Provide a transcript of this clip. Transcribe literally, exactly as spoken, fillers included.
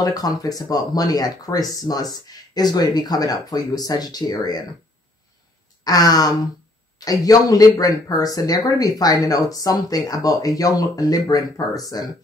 Lot of conflicts about money at Christmas is going to be coming up for you, Sagittarian. Um, a young Libran person, they're going to be finding out something about a young Libran person.